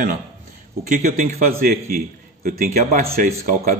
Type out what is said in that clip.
O que que eu tenho que fazer aqui? Eu tenho que abaixar esse calcador.